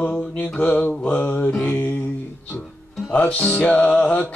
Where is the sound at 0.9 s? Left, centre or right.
Left.